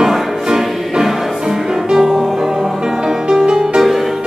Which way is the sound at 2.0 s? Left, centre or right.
Centre.